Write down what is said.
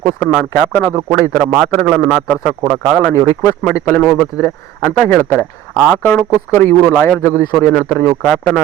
ನಾನು ಕ್ಯಾಪ್ಟನ್ ಆದರೂ ಕೂಡ ಈ ಥರ ಮಾತ್ರೆಗಳನ್ನು ನಾನು ತರ್ಸಕ್ಕೆ ಕೊಡೋಕ್ಕಾಗಲ್ಲ, ನೀವು ರಿಕ್ವೆಸ್ಟ್ ಮಾಡಿ ತಲೆನೋವು ಬರ್ತಿದ್ರೆ ಅಂತ ಹೇಳ್ತಾರೆ. ಆ ಕಾರಣಕ್ಕೋಸ್ಕರ ಇವರು ಲಾಯರ್ ಜಗದೀಶ್ ಅವರು ಏನು ಹೇಳ್ತಾರೆ, ನೀವು ಕ್ಯಾಪ್ಟನ್.